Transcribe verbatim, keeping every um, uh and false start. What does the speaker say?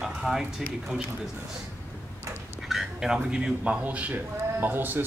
A high ticket coaching business. And I'm gonna give you my whole shit, my whole system.